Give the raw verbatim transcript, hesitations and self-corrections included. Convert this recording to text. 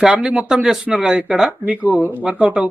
Family మొత్తం చేస్తున్నారు కదా ఇక్కడ, మీకు వర్కౌట్.